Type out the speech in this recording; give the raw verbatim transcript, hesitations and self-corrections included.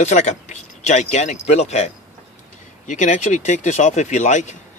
Looks like a gigantic Brillo pad. You can actually take this off if you like.